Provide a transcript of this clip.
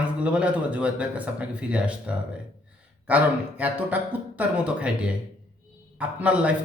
গ্লোবালে অথবা জুবায়েদ ভাইয়ের কাছে আপনাকে ফিরে আসতে হবে। কারণ এতটা কুত্তার মতো খাইটে আপনার লাইফ।